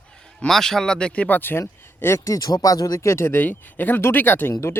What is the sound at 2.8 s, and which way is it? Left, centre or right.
Speech, left.